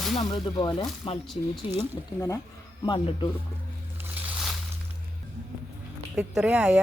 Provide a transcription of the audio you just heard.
ഇത് നമ്മളിതുപോലെ മൾച്ചിങ് ചെയ്യും. എന്നിട്ടിങ്ങനെ മണ്ണിട്ട് കൊടുക്കും. ഇത്രയായ.